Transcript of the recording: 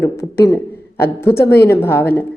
పుట్టిన అద్భుతమైన భావన.